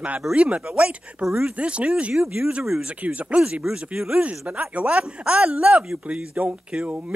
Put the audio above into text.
My bereavement, but wait, peruse this news, you views a ruse, accuse a floozy, bruise a few losers, but not your wife. I love you, please don't kill me.